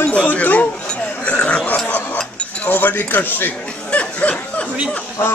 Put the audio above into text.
Une photo? On va les cacher. Oui.